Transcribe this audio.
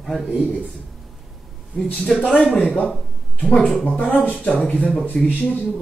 8ax. 이거 진짜 따라해보니까 정말 막 따라하고 싶지 않은 계산이 막 되게 쉬워지는 거.